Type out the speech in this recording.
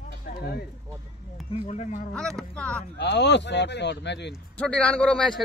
ଆଉ short, short, match win. 65 run କର, match.